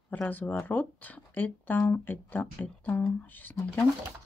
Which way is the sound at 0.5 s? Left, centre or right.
Left.